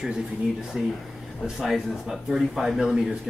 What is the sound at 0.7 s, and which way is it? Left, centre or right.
Speech, centre.